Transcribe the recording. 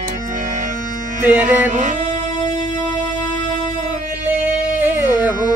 तेरे भूले हो।